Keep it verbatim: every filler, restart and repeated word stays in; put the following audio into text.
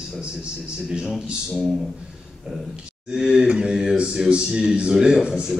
C'est des gens qui sont... Euh, qui... Mais c'est aussi isolé, enfin c'est